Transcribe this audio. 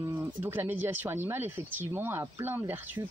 Donc la médiation animale, effectivement, a plein de vertus.